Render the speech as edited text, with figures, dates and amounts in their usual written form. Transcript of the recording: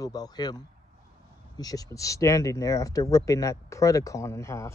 About him. He's just been standing there after ripping that Predacon in half.